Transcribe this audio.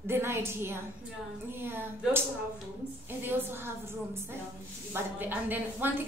The night here. Yeah. Yeah. They also have rooms. And they also have rooms. Eh? Yeah. And then one thing.